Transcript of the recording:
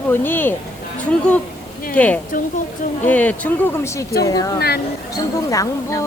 분이 중국계, 중국. 예, 중국 음식이에요. 중국 중국 남부.